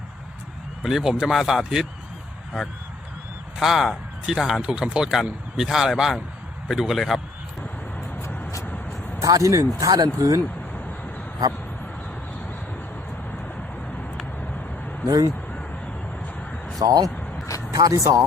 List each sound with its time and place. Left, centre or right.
0.8 s a man's voice: centre
3.6 s a man's voice: centre
9.1 s speech: right
9.8 s speech: right
10.2 s speech: right
15.0 s speech: right
16.8 s speech: right
17.7 s speech: right